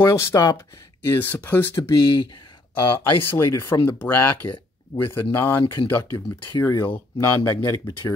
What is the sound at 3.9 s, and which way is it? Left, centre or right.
Speech, left.